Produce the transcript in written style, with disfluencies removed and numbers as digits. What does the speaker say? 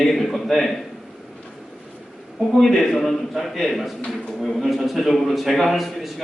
될 건데 홍콩에 대해서는 좀 짧게 말씀드릴 거고요. 오늘 전체적으로 제가 할 수 있는 시간.